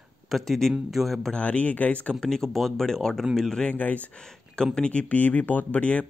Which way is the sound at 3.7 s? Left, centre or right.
Left.